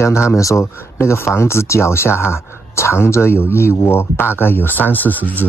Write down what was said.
像他们说，那个房子脚下哈藏着有一窝，大概有30-40只。